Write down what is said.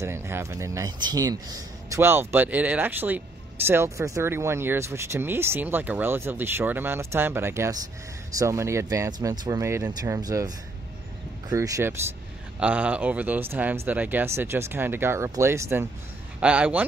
Happened in 1912, but it actually sailed for 31 years, which to me seemed like a relatively short amount of time, but I guess so many advancements were made in terms of cruise ships over those times that I guess it just kind of got replaced. And I wonder